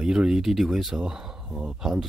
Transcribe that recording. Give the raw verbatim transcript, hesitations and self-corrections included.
일월 일일이고 해서 어, 밤도.